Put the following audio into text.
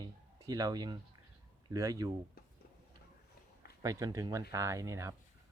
ที่เรายัง เหลืออยู่ ไปจนถึงวันตายนี่นะครับ